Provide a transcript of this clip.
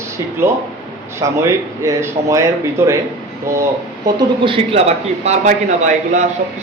শিখলো সাময়িক সময়ের ভিতরে, তো কতটুকু শিখলা বা কি পারবা কিনা বা এগুলা সব।